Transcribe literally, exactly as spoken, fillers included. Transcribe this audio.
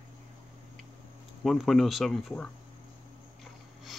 one point oh seven four.